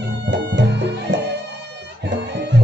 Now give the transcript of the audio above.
(no speech)